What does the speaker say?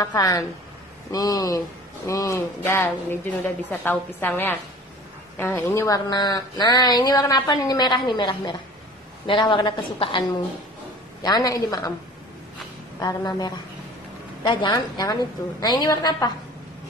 Makan. Nih, udah, Lijun udah bisa tahu pisang ya. Nah, ini warna. Nah, ini warna apa nih? Ini merah nih, merah, merah. Merah warna kesukaanmu. Jangan naik di maam. Warna merah. Udah, jangan, jangan itu. Nah, ini warna apa?